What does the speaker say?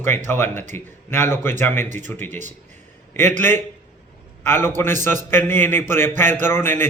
કંઈ થવાનું નથી ને આ લોકો જામીનથી છૂટી જશે. એટલે આ લોકોને સસ્પેન્ડ નહીં, એની પર એફઆઈઆર કરો ને એને.